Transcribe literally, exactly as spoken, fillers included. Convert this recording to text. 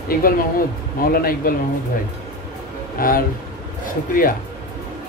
ইকবাল মাহমুদ, মাওলানা ইকবাল মাহমুদ ভাই, আর শুক্রিয়া।